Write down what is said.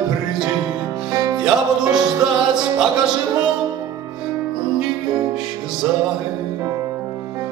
Приди, я буду ждать, пока живу, не исчезай.